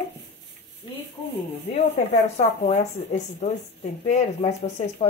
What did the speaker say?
E cominho, viu? Eu tempero só com esses dois temperos, mas vocês podem.